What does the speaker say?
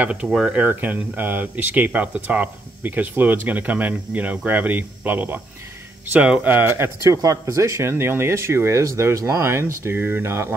Have it to where air can escape out the top because fluid's going to come in, you know, gravity, blah, blah, blah. So at the 2 o'clock position, the only issue is those lines do not